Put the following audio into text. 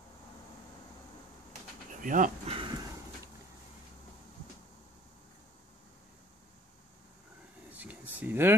There we are. As you can see there.